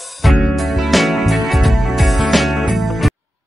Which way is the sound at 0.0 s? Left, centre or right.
Centre.